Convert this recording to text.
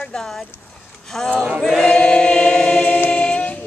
God. How great.